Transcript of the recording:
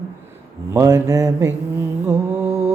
മനമെങ്ങോ.